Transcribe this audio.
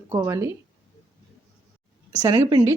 కలుపుకోవాలి. శనగపిండి.